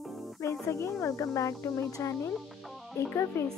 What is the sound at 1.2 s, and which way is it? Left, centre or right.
Speech, left.